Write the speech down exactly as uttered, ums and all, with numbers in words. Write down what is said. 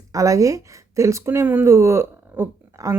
అలాగే తెలుసుకునే ముందు.